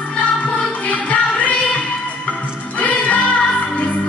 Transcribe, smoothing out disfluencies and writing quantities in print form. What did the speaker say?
Будьте добры, вы нас.